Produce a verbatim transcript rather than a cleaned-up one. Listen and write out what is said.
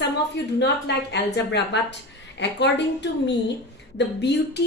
Some of you do not like algebra, but according to me, the beauty